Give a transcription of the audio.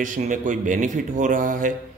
में कोई बेनिफिट हो रहा है।